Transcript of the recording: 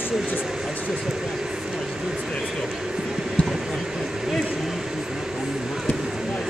I still step back. Stand still. Don't even look at me.